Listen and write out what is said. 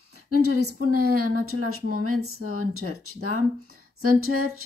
Îngerii spune în același moment să încerci, da? Să încerci.